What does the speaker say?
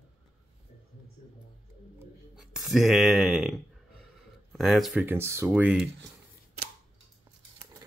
Dang. That's freaking sweet.